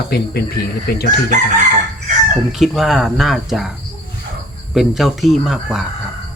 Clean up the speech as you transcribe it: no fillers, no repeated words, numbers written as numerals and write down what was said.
เป็นผีหรือเป็นเจ้าที่เจ้าทางพ่อ ผมคิดว่าน่าจะ เป็นเจ้าที่มากกว่าครับ